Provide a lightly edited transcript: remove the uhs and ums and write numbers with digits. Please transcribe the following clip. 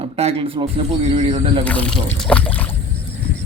അപ്പോൾ ടാക്ലിസ് ബ്ലോഗ്സിന്റെ പുതിയൊരു വീഡിയോയിലോട്ട് എല്ലാ കൂട്ടർക്കും സ്വാഗതം.